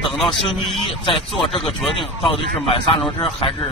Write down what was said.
等到星期一再做这个决定，到底是买三轮车还是。